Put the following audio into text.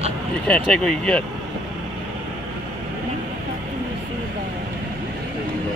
You can't take what you get. Can you see the?